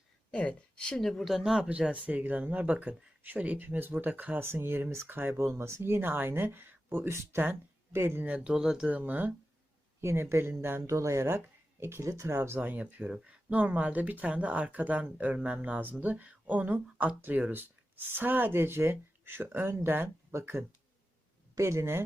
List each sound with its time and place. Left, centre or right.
0.3 s speech: centre
1.2 s speech: centre
1.7 s speech: right
4.4 s speech: right
5.3 s speech: right
8.3 s speech: centre
8.9 s speech: right
10.0 s speech: right
10.8 s speech: right
12.0 s speech: right
12.5 s speech: right